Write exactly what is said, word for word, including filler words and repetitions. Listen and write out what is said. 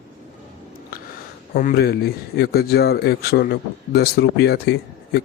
અમરેલી એક હજાર એકસો ને દસ રૂપિયાથી. એક.